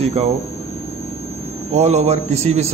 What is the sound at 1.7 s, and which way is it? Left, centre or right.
Speech, right.